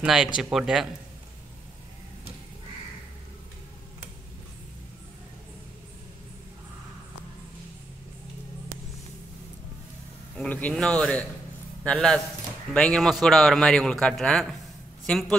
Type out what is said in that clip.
ஆயிடுச்சு போட்டு. உங்களுக்கு இன்னும் ஒரு நல்லா பயங்கரமாக சூடாகிற மாதிரி உங்களுக்கு காட்டுறேன். சிம்பிள்.